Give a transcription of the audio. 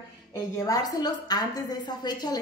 llevárselos antes de esa fecha.